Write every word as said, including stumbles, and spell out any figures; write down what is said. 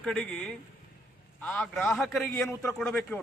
ಕಡೆಗೆ ಆ ಗ್ರಾಹಕರಿಗೆ ಏನು ಉತ್ತರ ಕೊಡಬೇಕು?